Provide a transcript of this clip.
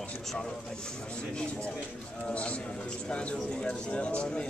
Kind of, he got a step on me.